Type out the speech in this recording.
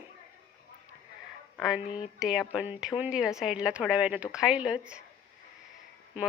आणि ते आपण ठेवून देऊया साईडला, थोड्या वेळाने तो खाईलच. मग.